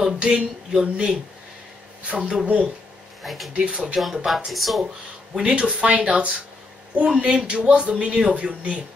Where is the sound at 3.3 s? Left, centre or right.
Centre.